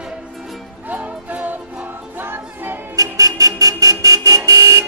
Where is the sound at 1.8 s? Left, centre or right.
Right.